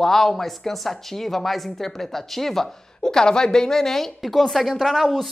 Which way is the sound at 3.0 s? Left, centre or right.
Left.